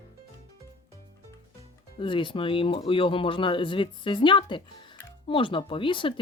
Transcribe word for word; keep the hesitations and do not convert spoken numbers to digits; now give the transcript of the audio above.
Звісно, йому- його можна звідси зняти, можна повісити.